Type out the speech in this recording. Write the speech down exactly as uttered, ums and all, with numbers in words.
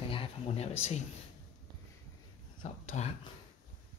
Hai phòng một nhà vệ sinh rộng thoáng.